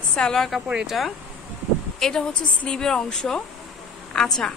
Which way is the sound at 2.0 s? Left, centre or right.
Centre.